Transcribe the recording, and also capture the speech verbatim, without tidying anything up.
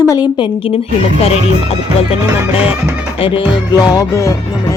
മലയും പെൻഗിനും ഹിമക്കരടിയും അതുപോലെ തന്നെ നമ്മുടെ ഒരു ഗ്ലോബ്, നമ്മുടെ.